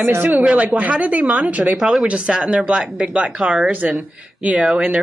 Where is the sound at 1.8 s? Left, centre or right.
Centre.